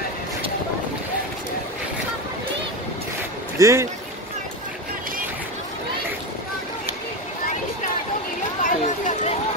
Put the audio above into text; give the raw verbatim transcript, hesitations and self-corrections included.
जी।